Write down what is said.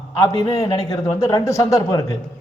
அப்படின்னு நினைக்கிறது வந்து ரெண்டு சந்தர்ப்பம் இருக்குது.